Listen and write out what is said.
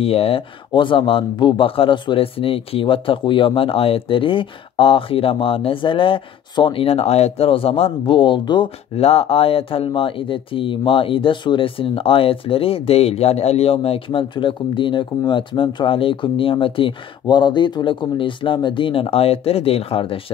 O zaman bu Bakara suresini ki vettekû yevmen ayetleri ahire ma nezele, son inen ayetler o zaman bu oldu. La ayetel maideti, Maide suresinin ayetleri değil. Yani el yevme ekmeltu lekum dinekum ve etmemtu aleykum ni'meti ve raditu lekumul İslam'e dinen ayetleri değil kardeşler.